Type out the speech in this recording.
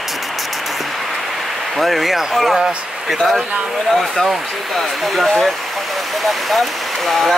Madre mía, hola. Buenas. ¿Qué tal? ¿Cómo estamos? Un placer. ¿Qué tal? Hola.